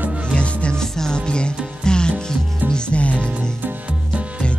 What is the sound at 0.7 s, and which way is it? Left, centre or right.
Music, centre.